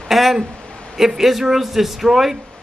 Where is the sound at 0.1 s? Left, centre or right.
Centre.